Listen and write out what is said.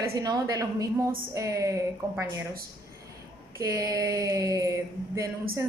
Sino de los mismos compañeros que denuncien.